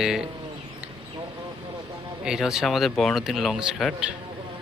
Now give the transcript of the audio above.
এটা হচ্ছে আমাদের বোরহানউদ্দিন লঞ্চ ঘাট।